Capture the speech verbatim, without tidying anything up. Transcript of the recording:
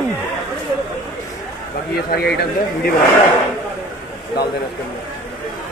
बाकी ये सारी आइटम्स है, वीडियो बना डाल देना इसके अंदर।